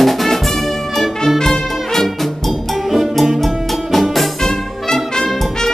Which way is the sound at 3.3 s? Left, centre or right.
Centre.